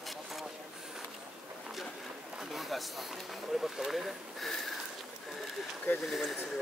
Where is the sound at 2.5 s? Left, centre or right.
Centre.